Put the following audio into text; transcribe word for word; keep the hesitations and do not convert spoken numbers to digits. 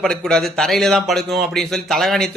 படுக்கக்கூடாது, தரையில தான் படுக்கணும் அப்படின்னு சொல்லி தலகாணி.